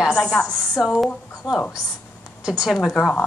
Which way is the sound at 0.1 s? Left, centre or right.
Centre.